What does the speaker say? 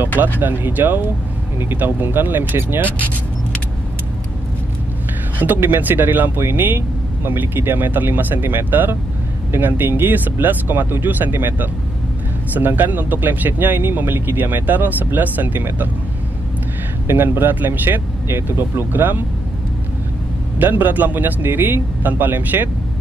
Coklat dan hijau. Ini kita hubungkan lampshade-nya. Untuk dimensi dari lampu ini memiliki diameter 5 cm dengan tinggi 11,7 cm. Sedangkan untuk lampshade-nya ini memiliki diameter 11 cm. Dengan berat lampshade yaitu 20 gram dan berat lampunya sendiri tanpa lampshade.